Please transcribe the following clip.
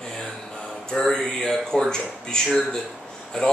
And very cordial. Be sure that at all.